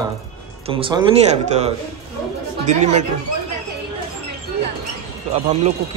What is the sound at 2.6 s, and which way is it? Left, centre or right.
Speech, centre.